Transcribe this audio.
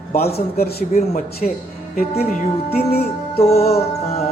बालसंस्कार शिबिर मच्छे येथील युवतींनी तो.